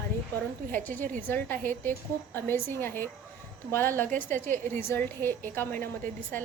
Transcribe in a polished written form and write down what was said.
आणि परंतु ह्याचे जे रिझल्ट आहे ते खूप अमेझिंग आहे. तुम्हाला लगेच त्याचे रिझल्ट हे एका महिन्यामध्ये दिसायला.